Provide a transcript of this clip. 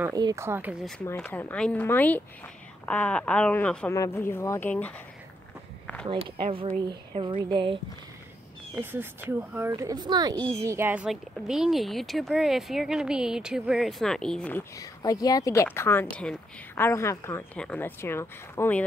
8 o'clock is just my time. I might, I don't know if I'm gonna be vlogging like every day. This is too hard. It's not easy, guys. Like, being a YouTuber, if you're gonna be a YouTuber, it's not easy. Like, you have to get content. I don't have content on this channel. Only